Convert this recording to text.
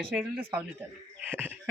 এসে ছাউনি।